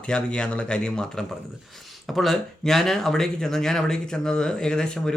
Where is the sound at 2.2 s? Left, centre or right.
Centre.